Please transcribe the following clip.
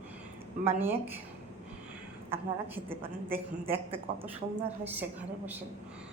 বানিয়ে আপনারা খেতে পারেন। দেখুন দেখতে কত সুন্দর হয়েছে ঘরে বসে।